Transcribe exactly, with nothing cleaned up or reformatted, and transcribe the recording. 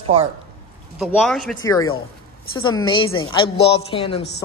Part, the wash material. This is amazing. I love Tandem so